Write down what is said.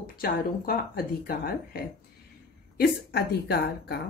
उपचारों का अधिकार है। इस अधिकार का।